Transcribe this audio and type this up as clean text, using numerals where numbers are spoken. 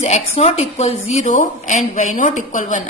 X naught equal 0 and y naught equal 1.